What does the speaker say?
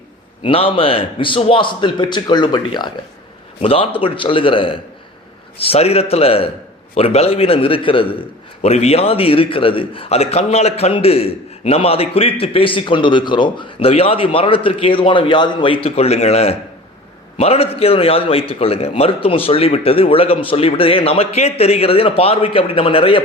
நாம விசுவாசத்தில் பெற்றுக்கொள்ளும்படியாக. உதாரணத்துக்கு சொல்லுகிற, சரீரத்தில் ஒரு பலவீனம் இருக்கிறது, ஒரு வியாதி இருக்கிறது, அதை கண்ணால் கண்டு நம்ம அதை குறித்து பேசி கொண்டிருக்கிறோம். இந்த வியாதி மரணத்திற்கு ஏதுவான வியாதின்னு வைத்துக் கொள்ளுங்களேன். மரணத்துக்கு ஏதுவான வியாதின்னு வைத்துக் கொள்ளுங்க. மருத்துவம் சொல்லிவிட்டது, உலகம் சொல்லிவிட்டது, ஏன் நமக்கே தெரிகிறது. ஏன்னா பார்வைக்கு அப்படி நம்ம நிறைய.